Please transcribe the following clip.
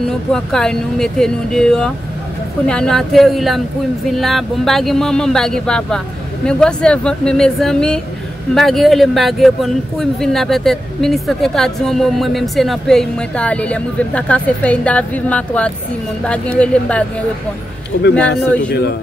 Nou pran kay nou, mete nou deyò. Kounye a nou ateri la, m kouri m vin la. Bon, m pa gen manman, m pa gen papa. Men gwosè vant mwen mezanmi, m pa gen rele, m pa gen reponn. M kouri m vin la petèt minis lan te ka di yon mo mwen menm se nan peyi m mwen ta ale. Lè m rive m ta kase fèy, m ta viv m a 3 timoun. M pa gen rele, m pa gen reponn. Konbyen mwa ansent ou gen la?